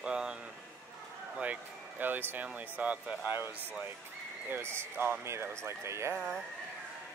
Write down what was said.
Well, and, like, Ellie's family thought that I was like, it was all me that was like the yeah.